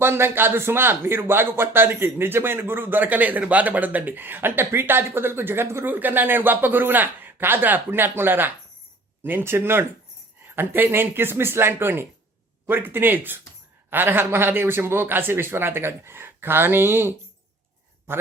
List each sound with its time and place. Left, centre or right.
0.0 s speech: right